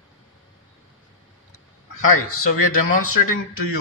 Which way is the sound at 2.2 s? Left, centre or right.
Left.